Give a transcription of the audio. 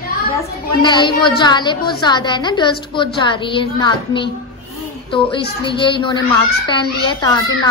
नहीं, वो जाले बहुत ज़्यादा है ना, डस्ट बहुत जा रही है नाक में, तो इसलिए इन्होंने मास्क पहन लिया है ताकि।